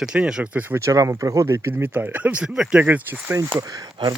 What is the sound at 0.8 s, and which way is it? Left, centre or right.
Speech, right.